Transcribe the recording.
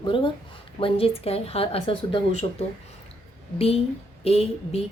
बरोबर? म्हणजेच काय, हा असा सुद्धा होऊ शकतो, DAB.